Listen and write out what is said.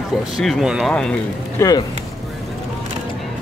For she's one, I don't even care.